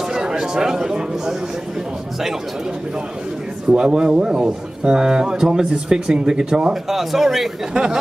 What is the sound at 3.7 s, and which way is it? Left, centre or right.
A man's voice, centre.